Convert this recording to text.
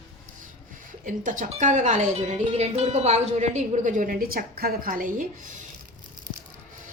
ఎంత చక్కగా కాలాయో చూడండి. ఇవి రెండు కూడా బాగా చూడండి, ఇవి కూడా చూడండి చక్కగా కాలాయి.